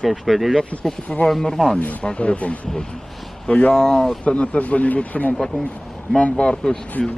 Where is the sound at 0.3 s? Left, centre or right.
Centre.